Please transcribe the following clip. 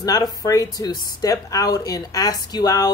Not afraid to step out and ask you out.